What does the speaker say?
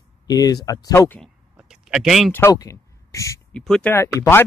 is a token, a game token. You put that, you buy